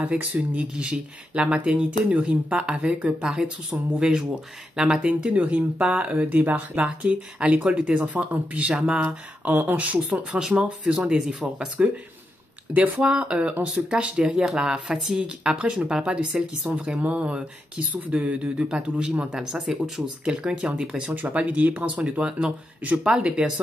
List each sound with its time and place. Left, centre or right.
0.1 s speech: centre
5.0 s speech: right
9.5 s speech: right
9.8 s speech: right
10.9 s speech: centre
14.3 s speech: centre; by 18.7 s right
18.7 s speech: centre
21.1 s speech: right